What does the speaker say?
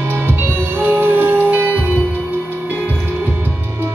(no speech)